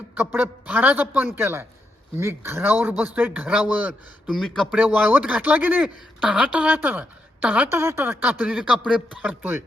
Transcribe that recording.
कपडे फाडाचा पण केलाय. मी घरावर बसतोय, घरावर. तुम्ही कपडे वाळवत घातला की नाही, tower tower tower tower tower tower कात्रीने कपडे फाडतोय.